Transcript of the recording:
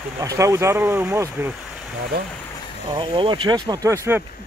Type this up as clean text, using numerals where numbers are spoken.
A šta udarilo je u mozg? Da, da. A ova česma, to je sve.